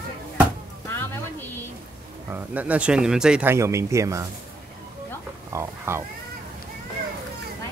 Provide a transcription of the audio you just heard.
好，没问题。那请问你们这一摊有名片吗？有。哦，好。